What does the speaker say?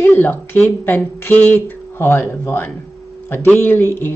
Csillagképben két hal van, a déli.